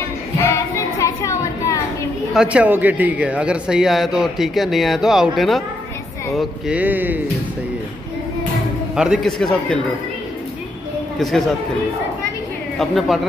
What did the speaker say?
Sir 6-6 over का game. अच्छा okay ठीक है, अगर सही आया तो ठीक है, नहीं आया तो आउट है ना। ओके सही है। हार्दिक किसके साथ खेल रहे हो? किसके साथ खेल रहे हो? अपने पार्टनर।